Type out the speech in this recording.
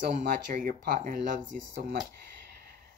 So much, or your partner loves you so much.